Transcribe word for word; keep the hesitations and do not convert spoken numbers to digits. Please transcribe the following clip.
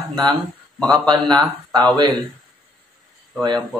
ng makapal na towel. So ayan po.